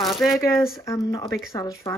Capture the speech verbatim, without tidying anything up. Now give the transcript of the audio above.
Our burgers. I'm not a big salad fan.